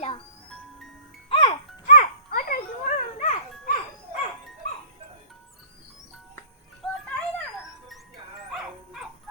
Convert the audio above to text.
ഓട്ടോയിലാണോ?